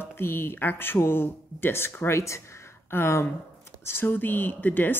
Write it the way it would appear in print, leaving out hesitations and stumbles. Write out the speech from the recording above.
The actual disc, right? So the disc.